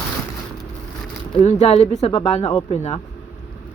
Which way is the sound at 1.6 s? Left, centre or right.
Left.